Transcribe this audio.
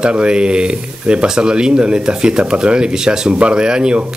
De pasarla lindo en estas fiestas patronales que ya hace un par de años.